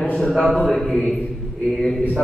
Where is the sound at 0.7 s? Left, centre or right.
Centre.